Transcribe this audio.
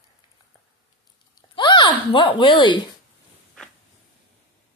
Ah! What Willy?